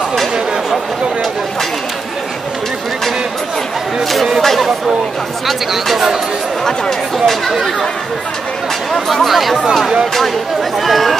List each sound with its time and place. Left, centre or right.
5.5 s speech: centre
6.6 s speech: centre
9.1 s speech: centre
10.8 s speech: centre